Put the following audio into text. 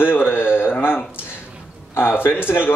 ஒரு என்னன்னா ஃப்ரெண்ட்ஸுங்களுக்கு.